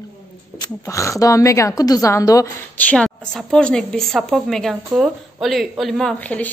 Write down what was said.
Ба худо, меган ку дузандо чиян, сапожник без сапог меган ку. Оли мо ҳам хеле.